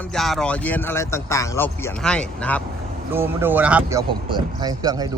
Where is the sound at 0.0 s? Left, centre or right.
Centre.